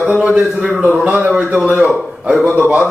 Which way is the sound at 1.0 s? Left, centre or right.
Right.